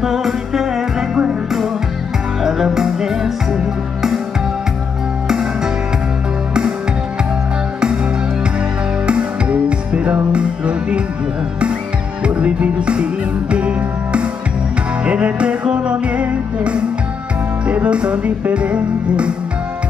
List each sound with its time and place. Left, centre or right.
0.0 s music: centre
2.4 s music: centre
9.7 s music: right
12.3 s music: right